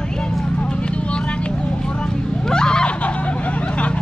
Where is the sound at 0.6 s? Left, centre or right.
Left.